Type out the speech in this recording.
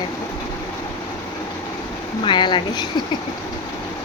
মায়া লাগে।